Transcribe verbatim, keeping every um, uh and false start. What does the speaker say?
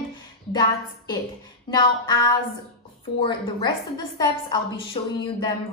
That's it. Now, as for the rest of the steps, I'll be showing you them.